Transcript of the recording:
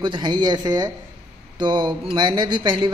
कुछ है ही ऐसे है। तो मैंने भी पहली।